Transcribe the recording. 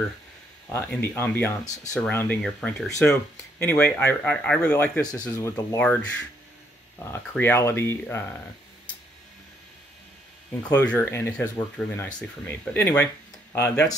In the ambiance surrounding your printer. So anyway, I really like this. This is with the large Creality enclosure, and it has worked really nicely for me. But anyway, that's